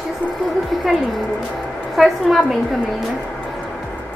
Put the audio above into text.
Isso tudo fica lindo. Só esfumar bem também, né?